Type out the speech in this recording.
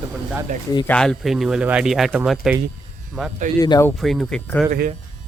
પણ દાદા કહે કે હાલ ફઈની ઓલે વાડી આટો માતાજી માતાજીને આવું ફઈનું કંઈક ઘર છે.